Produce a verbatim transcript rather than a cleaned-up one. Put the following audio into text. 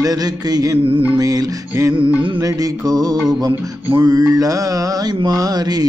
மலருக்கு என் மேல் என்னடி கோபம் முள்ளாய் மாறி.